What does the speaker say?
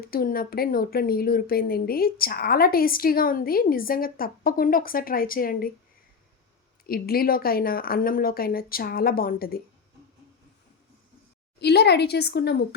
ఉన్నప్పుడే నోట్లో నీళ్ళు ఊరిపోయిందండి. చాలా టేస్టీగా ఉంది. నిజంగా తప్పకుండా ఒకసారి ట్రై చేయండి. ఇడ్లీలోకైనా అన్నంలోకైనా చాలా బాగుంటుంది. ఇలా రెడీ చేసుకున్న ముక్కలు.